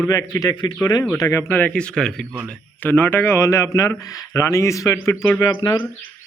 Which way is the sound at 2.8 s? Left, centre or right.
Left.